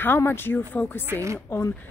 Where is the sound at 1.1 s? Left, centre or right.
Right.